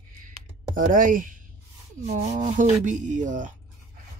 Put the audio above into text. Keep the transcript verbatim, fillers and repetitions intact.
Ở đây nó hơi bị uh,